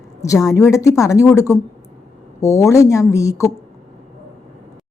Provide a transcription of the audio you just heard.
ജാനുവേടത്തി പറഞ്ഞു കൊടുക്കും. ഓളെ ഞാൻ വീക്കും.